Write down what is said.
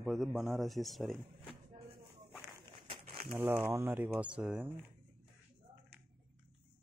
போது பனாரசி சாரி, நல்லா ஆர்டினரி வாசு.